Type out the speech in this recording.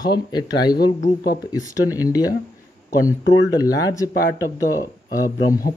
A tribal group of eastern India controlled a large part of the Brahmaputra.